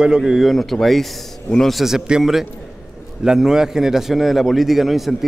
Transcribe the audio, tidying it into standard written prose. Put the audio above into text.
Duelo que vivió en nuestro país un 11 de septiembre, las nuevas generaciones de la política no incentivan.